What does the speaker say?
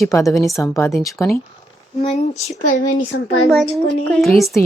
పదవిని సంపాదించుకొని, మంచి పదవిని సంపాదించుకుని, క్రీస్తు.